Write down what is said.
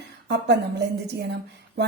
അപ്പം നമ്മൾ എന്ത് ചെയ്യണം?